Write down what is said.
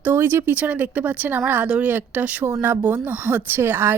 তো ওই যে পিছনে দেখতে পাচ্ছেন আমার আদরি একটা সোনা বোন হচ্ছে, আর।